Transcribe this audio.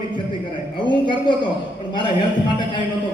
ખેતી કરાય. આવું હું કરતો હતો, પણ મારા હેલ્થ માટે કાંઈ નહોતો.